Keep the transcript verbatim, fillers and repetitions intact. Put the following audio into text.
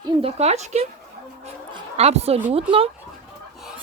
Індокачки абсолютно.